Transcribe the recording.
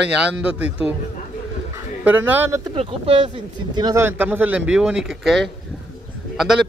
Extrañándote y tú. Pero no, no te preocupes, sin ti nos aventamos el en vivo ni que qué. Ándale.